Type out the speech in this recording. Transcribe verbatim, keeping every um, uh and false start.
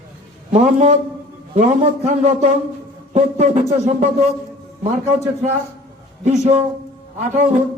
মোহাম্মদ রহমত খান রতন, তথ্য প্রচার সম্পাদক, মার্কা হচ্ছে ট্রাক, দুইশো আঠারো ভোট।